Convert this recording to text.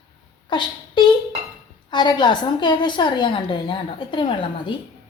കഷ്ടി അര ഗ്ലാസ് നമുക്ക് ഏകദേശം അറിയാൻ കണ്ടു കഴിഞ്ഞാൽ കണ്ടോ, ഇത്രയും വെള്ളം മതി.